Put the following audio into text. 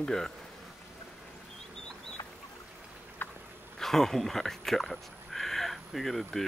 Go. Oh my gosh. Look at the deer.